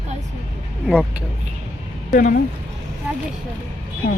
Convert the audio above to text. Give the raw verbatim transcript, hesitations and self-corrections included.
ಕಳಿಸ್ಬೇಕು. Okay okay ಏನಮ್ಮ? ರಾಜೇಶ್ವರಿ. ಹಾಂ.